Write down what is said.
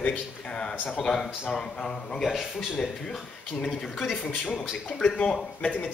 C'est un programme, c'est un langage fonctionnel pur qui ne manipule que des fonctions, donc c'est complètement mathématiquement.